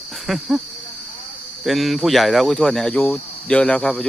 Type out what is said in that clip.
เป็นผู้ใหญ่แล้วอุ้ยทวดเนี่ยอายุเยอะแล้วครับอายุ